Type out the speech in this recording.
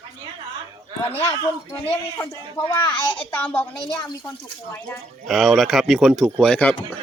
วันเนี้ยคุณวันเนี้ยมีคนถูกเพราะว่าไอ้ตอนบอกในเนี้ยมีคนถูกหวยนะ เอาละครับ มีคนถูกหวยครับ